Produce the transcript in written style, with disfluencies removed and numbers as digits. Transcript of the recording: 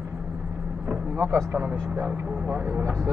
Még akasztanom is kell. Húha, jó lesz.